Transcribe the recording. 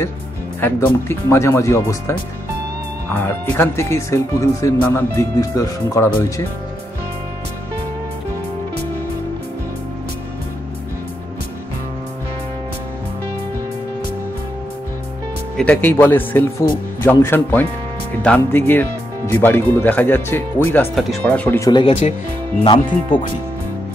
একদম ঠিক মাঝামাঝি অবস্থায়। আর এখান থেকেই সেলফু হিলসের নানান দিক নির্দেশন করা রয়েছে। এটাকেই বলে সেলফু জংশন পয়েন্ট। ডান দিকের যে বাড়িগুলো দেখা যাচ্ছে ওই রাস্তাটি সরাসরি চলে গেছে নামথিং পোখরি।